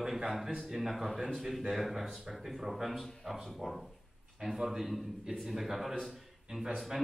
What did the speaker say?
Countries in accordance with their respective programs of support. And for its indicator is investment.